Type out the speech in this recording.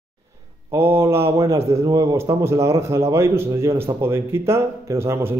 Hola, buenas de nuevo. Estamos en la granja de Labayru, se nos llevan esta podenquita, que no sabemos el